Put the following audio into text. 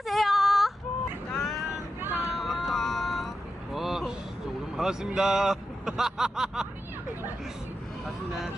안녕하세요. 와, 진짜 오랜만에. 반갑습니다. 반갑습니다.